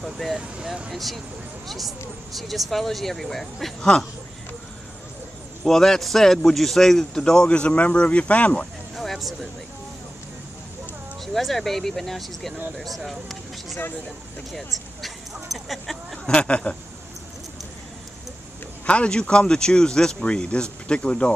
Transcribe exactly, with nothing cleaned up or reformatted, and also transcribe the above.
A bit, yeah. And she, she's, she just follows you everywhere. Huh. Well, that said, would you say that the dog is a member of your family? Oh, absolutely. She was our baby, but now she's getting older, so she's older than the kids. How did you come to choose this breed, this particular dog?